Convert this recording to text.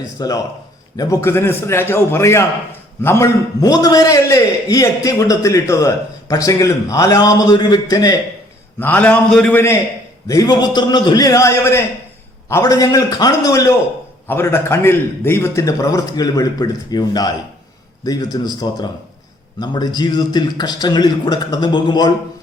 Nebuchadnezzar രാജാവ് പറയാം, നമ്മൾ മൂന്ന് പേരെയല്ലേ ഈ അഗ്നികുണ്ഡത്തിൽ ഇട്ടത്, പക്ഷെങ്കിൽ നാലാമതൊരു വ്യക്തിനെ, നാലാമതൊരുവനെ, ദൈവപുത്രന് തുല്യനായവനെ അവിടെ ഞങ്ങൾ കാണുന്നുവല്ലോ. അവരുടെ കണ്ണിൽ ദൈവത്തിന്റെ പ്രവൃത്തികൾ വെളിപ്പെടുത്തുകയുണ്ടായി. ദൈവത്തിന് സ്തോത്രം. നമ്മുടെ ജീവിതത്തിൽ കഷ്ടങ്ങളിൽ കൂടെ കടന്നു പോകുമ്പോൾ